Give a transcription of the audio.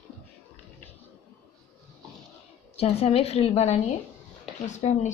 जहाँ से हमें फ्रिल बनानी है उस पर हम।